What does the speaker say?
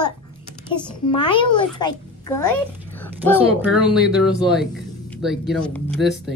His smile is like good. Also, apparently there was like, you know, this thing.